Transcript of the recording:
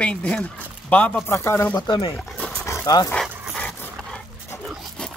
Dependendo, baba pra caramba também, tá?